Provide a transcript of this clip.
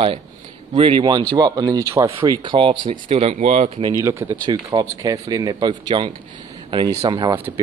Really winds you up, and then you try 3 carbs and it still don't work, and then you look at the 2 carbs carefully and they're both junk, and then you somehow have to build.